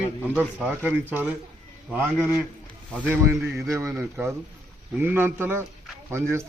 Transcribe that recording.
అందరు సహకరించాలి. రాగానే అదేమైంది ఇదేమైంది కాదు, ఉన్నంతలా పనిచేస్తే.